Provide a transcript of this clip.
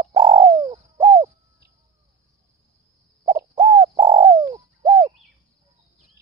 (no speech)